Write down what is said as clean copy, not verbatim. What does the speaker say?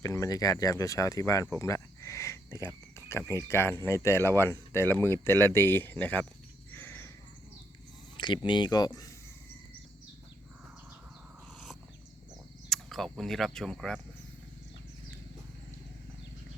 เป็นบรรยากาศยามเช้าๆที่บ้านผมละ นะครับกับเหตุการณ์ในแต่ละวันแต่ละมือแต่ละ day นะครับ คลิปนี้ก็ ขอบคุณที่รับชมครับ